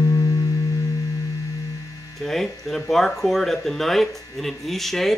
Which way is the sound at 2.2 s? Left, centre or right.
Centre.